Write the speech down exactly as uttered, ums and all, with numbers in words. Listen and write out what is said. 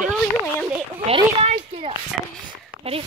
Really land it. Ready? Guys, get up. Ready?